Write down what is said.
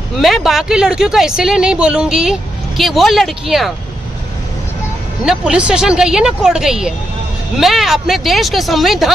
मैं बाकी लड़कियों का इसलिए नहीं बोलूंगी कि वो लड़कियां न पुलिस स्टेशन गई है न कोर्ट गई है। मैं अपने देश के संविधान।